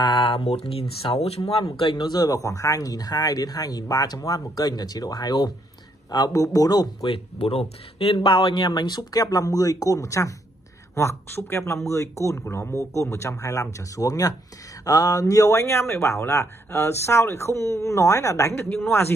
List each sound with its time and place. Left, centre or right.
0.0 s a sound: left
1.0 s speech: left
8.2 s speech: left
18.7 s speech: left